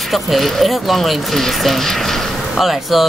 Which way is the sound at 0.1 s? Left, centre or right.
Centre.